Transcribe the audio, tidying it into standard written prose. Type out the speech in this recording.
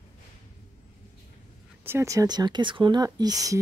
Tiens, tiens, tiens, qu'est-ce qu'on a ici?